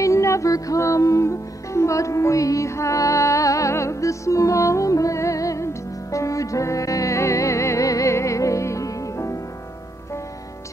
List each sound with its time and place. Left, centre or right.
0.0 s music: left